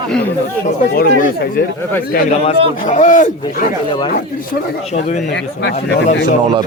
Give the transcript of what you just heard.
বড় বড় সাইজের ট্যাংরা মাছ, সব বিভিন্ন কিছু। আর এখন কিছু নওলা।